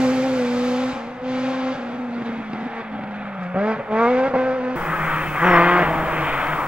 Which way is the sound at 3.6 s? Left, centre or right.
Right.